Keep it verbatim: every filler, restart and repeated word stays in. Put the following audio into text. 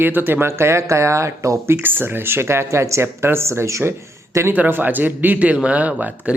તો તેમાં કયા કયા ટોપિક્સ રહેશે, કયા કયા ચેપ્ટર્સ રહેશે, તેની તરફ આજે ડિટેલમાં વાત કરી.